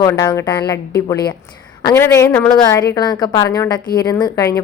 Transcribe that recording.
ഉണ്ടാകും കേട്ടോ, നല്ല അടിപൊളിയാണ്. അങ്ങനെ ദേ നമ്മൾ കാര്യങ്ങളൊക്കെ പറഞ്ഞുകൊണ്ടൊക്കെ ഇരുന്ന് കഴിഞ്ഞ.